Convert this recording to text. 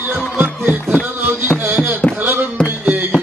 Iyagu markay taladoodii eegeen, talaba may eegin.